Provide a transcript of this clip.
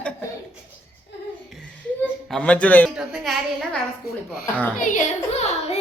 അമ്മച്ചി. ഒന്നും കാര്യമില്ല, വേണം സ്കൂളിൽ പോകണം. ആ.